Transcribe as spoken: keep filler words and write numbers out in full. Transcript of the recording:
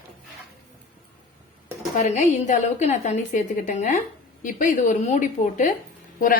பாருங்க, இந்த அளவுக்கு நான் தண்ணி சேர்த்துக்கிட்டேங்க. இப்போ இது ஒரு மூடி போட்டு ஒரு